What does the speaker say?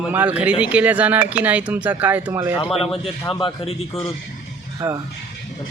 माल खरेदी केल्या जाणार की नाही तुमचा, काय तुम्हाला या ठिकाणी? आम्हाला म्हणजे थांबा, खरेदी करू. हां.